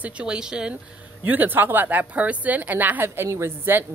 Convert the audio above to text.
Situation. You can talk about that person and not have any resentment.